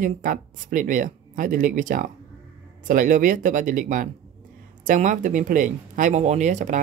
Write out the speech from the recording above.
យើងកាត់ split វាហើយ delete វាចោល select លើវាទើបអាច delete បានអញ្ចឹងមកទើបមានភ្លេងហើយបងប្អូននេះចាប់ផ្ដើម។